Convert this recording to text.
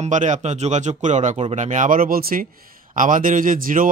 নাম্বারে আপনারা যোগাযোগ করে অর্ডার করবেন। আমি আবারও বলছি, আমাদের ওই যে 0।